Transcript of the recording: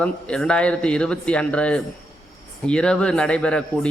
2020 அன்று இரவு நடைபெறக்கூடிய.